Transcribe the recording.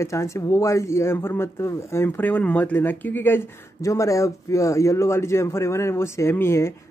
Chance है, वो वाली M4A1 मत लेना, क्योंकि गाइज जो हमारा येलो वाली जो M4A1 है वो सेम ही है।